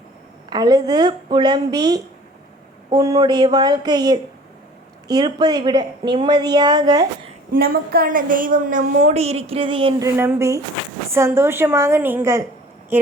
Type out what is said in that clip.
அழுது புலம்பி உன்னுடைய வாழ்க்கையில் இருப்பதை விட நிம்மதியாக நமக்கான தெய்வம் நம்மோடு இருக்கிறது என்று நம்பி சந்தோஷமாக நீங்கள்.